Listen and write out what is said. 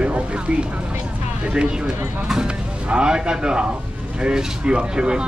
王会比，会这想的，哎，干得好，哎，帝王切尾。